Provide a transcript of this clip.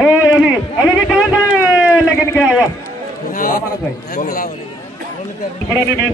अभी भी चांस है, लेकिन क्या हुआ?